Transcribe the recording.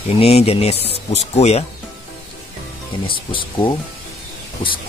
Ini jenis Pusco ya. Jenis Pusco.